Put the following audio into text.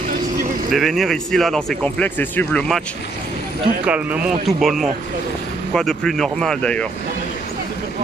De venir ici, là, dans ces complexes et suivre le match tout calmement, tout bonnement. Quoi de plus normal d'ailleurs.